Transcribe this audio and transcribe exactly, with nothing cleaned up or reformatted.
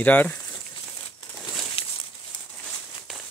Mirar.